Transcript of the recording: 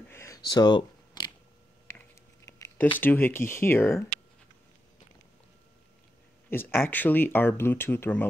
So this doohickey here is actually our Bluetooth remote.